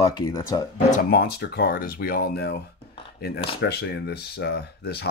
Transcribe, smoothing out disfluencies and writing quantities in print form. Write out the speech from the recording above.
Lucky. That's a monster card, as we all know, and especially in this.